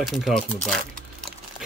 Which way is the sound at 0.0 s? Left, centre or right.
Centre.